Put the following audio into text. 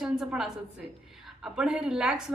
पण असंच आहे. आपण हे रिलॅक्स.